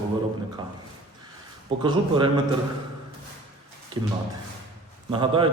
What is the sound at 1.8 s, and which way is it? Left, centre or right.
Speech, centre.